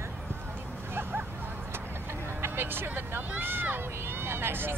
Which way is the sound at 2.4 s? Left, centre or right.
Right.